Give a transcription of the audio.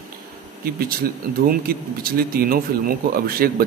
धूम की पिछली तीनों फिल्मों को अभिषेक।